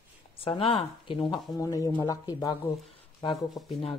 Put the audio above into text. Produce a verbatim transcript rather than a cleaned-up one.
Sana, kinuha ko muna yung malaki bago, bago ko pinag.